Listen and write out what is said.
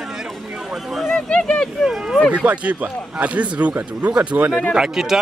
Ukikuwa kipa, at least ruka tu. Ruka tuone, ruka.